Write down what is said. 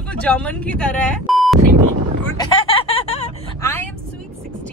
German की तरह है। I am sweet.